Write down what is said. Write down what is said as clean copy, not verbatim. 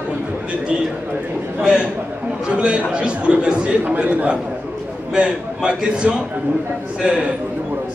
De dire, mais je voulais juste vous remercier d'être là. Mais ma question, c'est